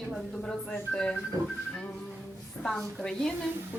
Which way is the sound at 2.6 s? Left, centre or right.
Centre.